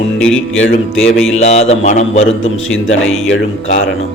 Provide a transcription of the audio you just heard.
உன்னில் எழும் தேவையில்லாத மனம் வருந்தும் சிந்தனை எழும் காரணம்.